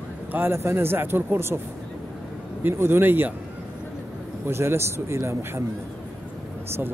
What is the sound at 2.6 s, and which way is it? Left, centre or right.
Speech, right.